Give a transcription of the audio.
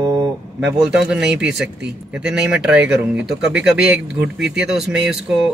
मैं बोलता हूँ तो नहीं पी सकती, कहते नहीं मैं ट्राई करूंगी। तो कभी कभी एक घुट पीती है तो उसमें ही उसको।